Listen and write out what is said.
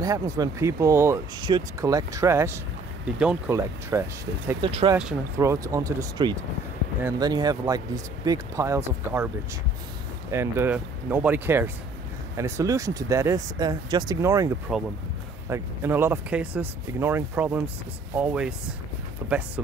What happens when people should collect trash? They don't collect trash. They take the trash and throw it onto the street. And then you have like these big piles of garbage and nobody cares. And the solution to that is just ignoring the problem. Like in a lot of cases, ignoring problems is always the best solution.